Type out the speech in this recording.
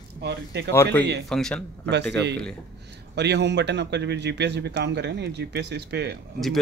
और टेकअप के लिए फंक्शन बस टेकअप के लिए। और ये होम बटन आपका जब जीपीएस जब काम करेगा ना, ये जीपीएस इस पे।